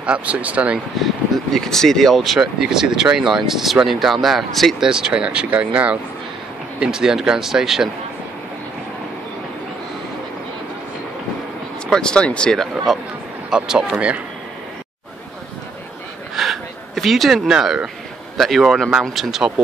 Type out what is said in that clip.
Absolutely stunning. You can see the old you can see the train lines just running down there. See, there's a train actually going now into the underground station. It's quite stunning to see it up top from here. If you didn't know that you were on a mountaintop.